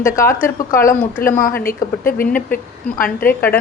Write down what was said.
இந்த காத்திருப்பு காலம் முற்றிலுமாக நீக்கப்பட்டு விண்ணப்பிக்கும் அன்றே கடன்.